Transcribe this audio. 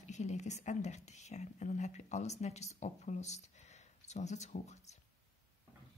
Gelijk is aan 30 graden. En dan heb je alles netjes opgelost, zoals het hoort.